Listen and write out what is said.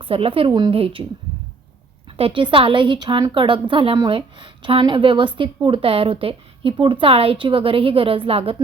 मिक्सरला फिरवून घ्यायची. त्याची सालही छान कडक झाल्यामुळे छान व्यवस्थित पूड तयार होते. ही पूड चाळायची वगैरे ही गरज लागत.